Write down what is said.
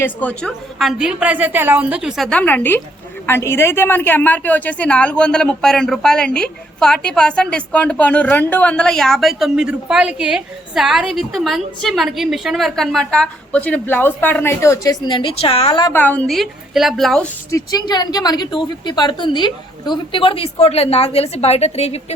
చేసుకోవచ్చు. అండ్ దీని ప్రైస్ అయితే ఎలా ఉందో చూసేద్దాం రండి. అండ్ ఇదైతే మనకి ఎంఆర్పి వచ్చేసి 432 రూపాయలండి. 40% డిస్కౌంట్ పోను 259 రూపాయలకి శారీ విత్ మంచి మనకి మిషన్ వర్క్ అన్నమాట. వచ్చిన బ్లౌజ్ ప్యాటర్న్ అయితే వచ్చేసిందండి. చాలా బాగుంది. ఇలా బ్లౌజ్ స్టిచ్చింగ్ చేయడానికి మనకి 250 పడుతుంది. 250 కూడా తీసుకోవట్లేదు నాకు తెలిసి, బయట 350.